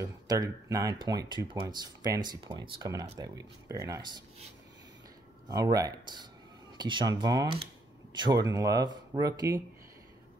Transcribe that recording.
39.2 points, fantasy points coming out that week. Very nice. All right. Ke'Shawn Vaughn, Jordan Love, rookie.